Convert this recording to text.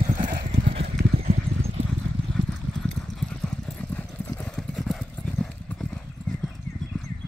(no speech)